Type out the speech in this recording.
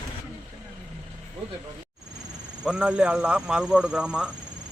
ಹೊನ್ನಳ್ಳಿ ಹಳ್ಳ, ಮಾಲ್ಗೋಡು ಗ್ರಾಮ.